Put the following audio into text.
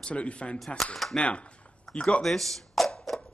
Absolutely fantastic. Now, you got this.